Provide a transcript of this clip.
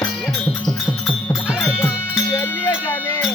தெரியலையே சாமி.